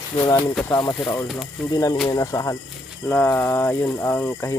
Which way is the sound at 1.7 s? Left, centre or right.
Centre.